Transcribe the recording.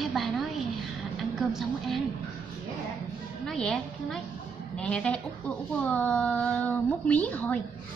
Cái bà nói ăn cơm xong mới ăn, nói vậy, cái nói nè đây út múc miếng thôi.